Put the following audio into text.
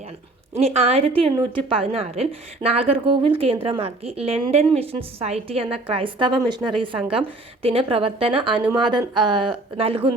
ഇനി 1816 നാഗർകോവിൽ കേന്ദ്രമാക്കി London mission society എന്ന ക്രൈസ്തവ മിഷണറി സംഘത്തിന് പ്രവർത്തന അനുവാദം നൽകുന്നത്.